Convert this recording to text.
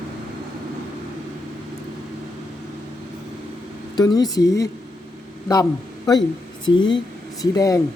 ตัวนี้สี ดำเอ้ยสีแดง